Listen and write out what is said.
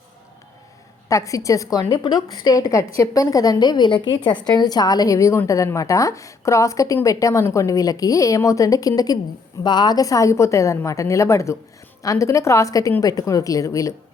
Tux ఇచ్చేసుకోండి. ఇప్పుడు straight cut చెప్పాను కదండి, వీళ్ళకి చెస్ట్ అనేది చాలా హెవీగా ఉంటుంది అనమాట. క్రాస్ కటింగ్ పెట్టామనుకోండి వీళ్ళకి ఏమవుతుందంటే కిందకి బాగా సాగిపోతుంది అనమాట, నిలబడదు. అందుకనే క్రాస్ కటింగ్ పెట్టుకోవట్లేదు వీళ్ళు.